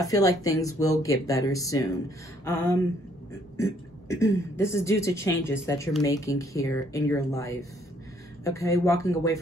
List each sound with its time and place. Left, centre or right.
0.0 s speech: centre
4.1 s speech: centre